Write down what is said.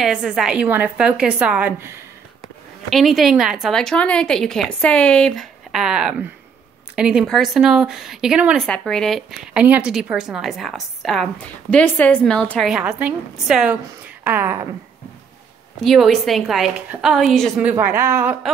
Is that you want to focus on anything that's electronic that you can't save, anything personal. You're going to want to separate it, and you have to depersonalize the house. This is military housing, so you always think like, oh, you just move right out.